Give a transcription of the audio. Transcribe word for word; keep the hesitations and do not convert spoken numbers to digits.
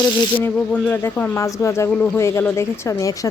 ভেজে নেব। বন্ধুরা দেখো আমার মাছ ভাজাগুলো হয়ে গেল, দেখেছো আমি একসাথে।